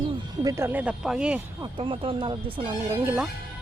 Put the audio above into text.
ಬಿಟ್ಟರಲ್ಲೇ ದಪ್ಪಾಗಿ ಆಗ್ತಾವೆ. ಮತ್ತು ಒಂದು 4 ದಿವಸ ನಾನು ಇರೋಂಗಿಲ್ಲ.